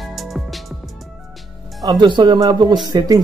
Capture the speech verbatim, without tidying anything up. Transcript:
अब दोस्तों अगर मैं आप लोगों को सेटिंग।